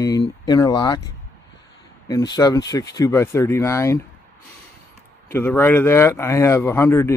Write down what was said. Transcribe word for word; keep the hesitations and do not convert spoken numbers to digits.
Interlock in seven six two by thirty-nine. To the right of that, I have a hundred.